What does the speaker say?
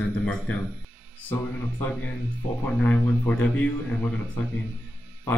The markdown. So we're going to plug in 4.914W and we're going to plug in